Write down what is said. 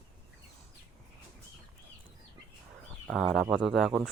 আর আপাতত এখন।